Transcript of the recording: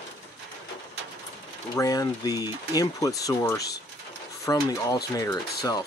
Ran the input source from the alternator itself.